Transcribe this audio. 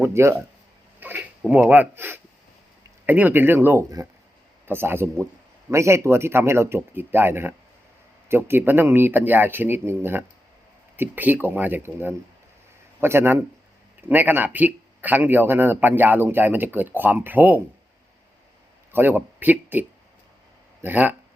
ติเยอะ ผมบอกว่า ไอ้นี่มันเป็นเรื่องโลกนะฮะ ภาษาสมมุติ ไม่ใช่ตัวที่ทำให้เราจบกิจได้นะฮะ จบกิจมันต้องมีปัญญาชนิดหนึ่งนะฮะ ที่พลิกออกมาจากตรงนั้น เพราะฉะนั้น ในขณะพลิกครั้งเดียวแค่นั้นปัญญาลงใจมันจะเกิดความโพร่ง เขาเรียกว่าพลิกจิต นะฮะ